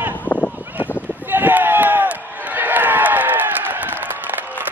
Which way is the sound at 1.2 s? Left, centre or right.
Right.